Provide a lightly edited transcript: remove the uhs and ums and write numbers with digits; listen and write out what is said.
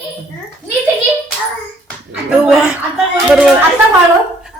ನೀ ತೆಗಿ. ಯವ್ವ, ಬರುವ. ಅತ್ತ ಮಾಡು.